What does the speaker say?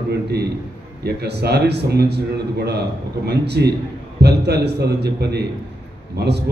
ఈ యొక్క సారీకి సంబంధించినటువంటిది కూడా ఒక మంచి ఫలితాలు ఇస్తుందని చెప్పని మనస్ఫూర్తి.